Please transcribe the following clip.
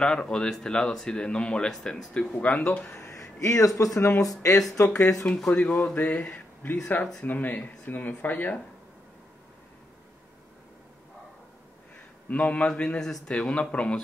O de este lado, así de no molesten, estoy jugando. Y después tenemos esto que es un código de Blizzard, si no me falla. No, más bien es una promoción.